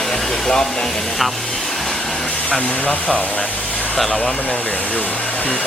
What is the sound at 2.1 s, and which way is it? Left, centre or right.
Vehicle, left.